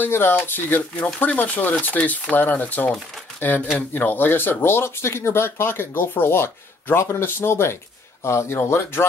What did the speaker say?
It out so you get, you know, pretty much so that it stays flat on its own. And you know, like I said, roll it up, stick it in your back pocket, and go for a walk. Drop it in a snowbank. You know, let it dry.